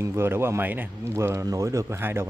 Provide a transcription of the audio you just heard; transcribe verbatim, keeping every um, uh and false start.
Mình vừa đấu vào máy này, cũng vừa nối được hai đầu.